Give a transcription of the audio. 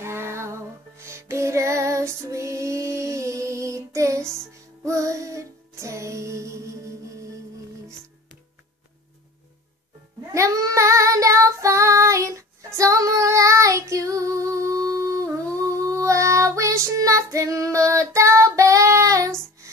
How bittersweet this would taste. Never mind, I'll find someone like you. I wish nothing but the best.